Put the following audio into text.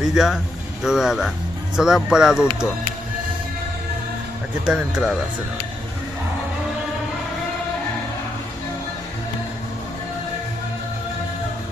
Villa Dorada. Solo para adultos. Aquí está la entrada, señor.